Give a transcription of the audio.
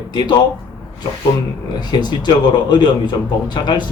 띠도 조금 현실적으로 어려움이 좀 봉착할 수.